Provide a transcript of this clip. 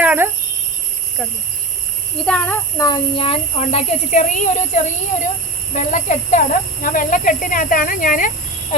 ഇതാണ് ഞാൻ ഉണ്ടാക്കി വെച്ച ചെറിയൊരു വെള്ളക്കെട്ടാണ്. ഞാൻ വെള്ളക്കെട്ടിനകത്താണ് ഞാൻ